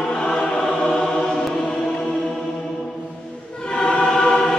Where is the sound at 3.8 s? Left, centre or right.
Centre.